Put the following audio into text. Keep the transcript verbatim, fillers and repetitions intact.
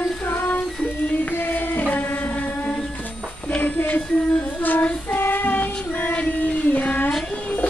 Considerar que Jesús, José y María.